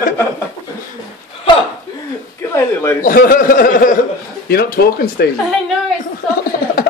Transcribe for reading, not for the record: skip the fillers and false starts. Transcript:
G'day there, ladies. You're not talking, Stevie. I know, stop it.